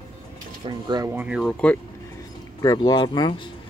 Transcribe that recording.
If I can grab one here real quick. Grab Loudmouth.